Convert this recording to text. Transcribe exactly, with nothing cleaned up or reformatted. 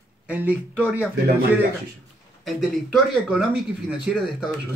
En la historia De la financiera, humanidad, sí, sí. De la historia económica y financiera de Estados Unidos.